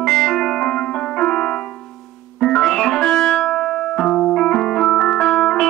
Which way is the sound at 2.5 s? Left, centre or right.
Centre.